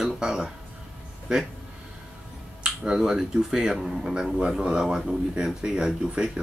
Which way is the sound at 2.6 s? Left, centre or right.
Centre.